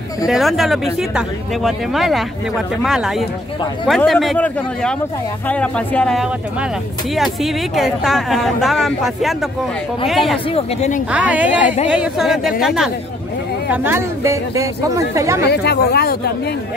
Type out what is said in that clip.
¿De dónde los visita? De Guatemala. De Guatemala. Cuénteme. Nosotros fuimos los que nos llevamos a Yajaira a pasear allá a Guatemala. Sí, así vi que andaban paseando con ella. Los hijos que tienen. Ah, ellos son los del canal. Canal de ¿cómo se llama? Es abogado también.